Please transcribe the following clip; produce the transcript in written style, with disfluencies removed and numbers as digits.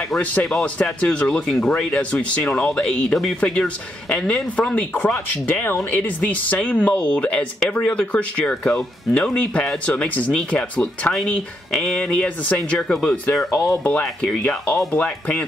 Wrist tape, all his tattoos are looking great as we've seen on all the AEW figures. And then from the crotch down, it is the same mold as every other Chris Jericho. No knee pads, so it makes his kneecaps look tiny, and he has the same Jericho boots. They're all black here. You got all black pants.